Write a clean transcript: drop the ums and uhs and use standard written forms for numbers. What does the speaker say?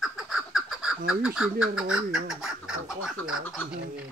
Hawî jî lê rawî ha. Xweş ya.